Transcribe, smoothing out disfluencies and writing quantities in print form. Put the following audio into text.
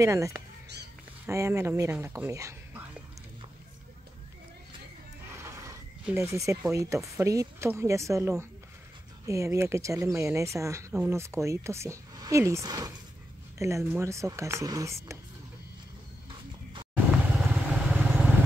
Miran, allá me lo miran la comida. Les hice pollito frito, ya solo había que echarle mayonesa a unos coditos y listo. El almuerzo casi listo.